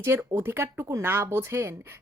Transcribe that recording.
নিজের অধিকারটুকু না বোঝেন।